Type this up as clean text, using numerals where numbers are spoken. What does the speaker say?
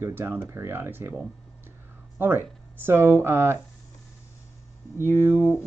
Go down the periodic table. All right, so you